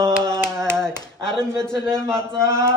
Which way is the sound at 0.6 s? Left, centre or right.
Centre.